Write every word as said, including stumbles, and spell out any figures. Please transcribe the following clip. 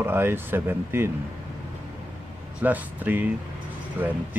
Ay seventeen plus three, twenty.